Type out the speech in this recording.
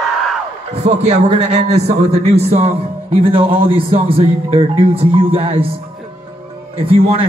Fuck yeah, we're gonna end this with a new song, even though all these songs are new to you guys. If you want to